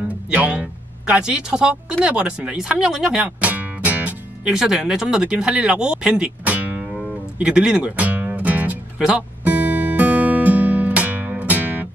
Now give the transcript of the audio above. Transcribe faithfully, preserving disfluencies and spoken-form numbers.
영까지 쳐서 끝내버렸습니다. 이 삼 영은요 그냥 이렇게 쳐도 되는데 좀 더 느낌 살리려고 bending 이게 늘리는 거예요. 그래서.